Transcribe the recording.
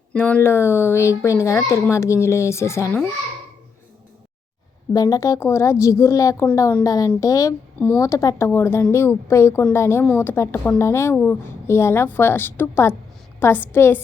నూనెలో వేగిపోయింది కదా, తిరుగుమాత గింజలు వేసేసాను. బెండకాయ కూర జిగురు లేకుండా ఉండాలంటే మూత పెట్టకూడదండి. ఉప్పు వేయకుండానే మూత పెట్టకుండానే వేయాల. ఫస్ట్ పసుపు వేసి.